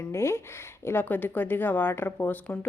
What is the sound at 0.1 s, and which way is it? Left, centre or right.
A woman's voice, left.